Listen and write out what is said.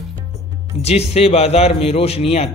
जिससे बाजार में रोशनी आती।